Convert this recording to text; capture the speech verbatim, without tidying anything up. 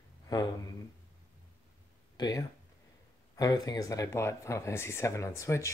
Um, but yeah. Other thing is that I bought Final Fantasy seven on Switch.